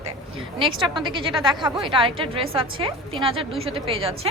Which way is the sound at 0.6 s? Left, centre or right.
Centre.